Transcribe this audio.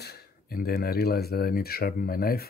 And then I realized that I need to sharpen my knife.